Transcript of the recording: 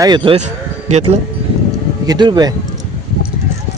काय घेतोयस? घेतलं? किती रुपये?